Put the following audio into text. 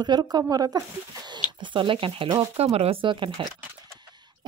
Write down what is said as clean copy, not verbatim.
غير كاميرا ده. بس والله كان حلو، هو بكاميرا بس هو كان حلو.